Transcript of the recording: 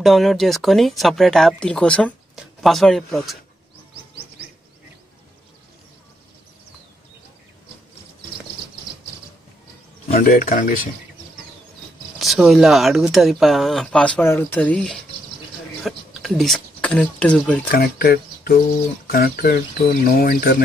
Download చేసుకొని separate app దీనికోసం password చెప్పరు ఒకసారి. 128 కనెక్ట్ చేసి. సో ఇలా అడుగుతుంది, పాస్వర్డ్ అడుగుతుంది, డిస్కనెక్ట్ చూపెడుతుంది. Connected to no internet.